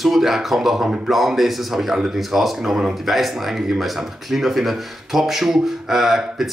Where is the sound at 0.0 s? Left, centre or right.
Centre.